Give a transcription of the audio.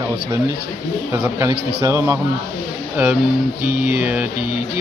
Auswendig, deshalb kann ich es nicht selber machen. Die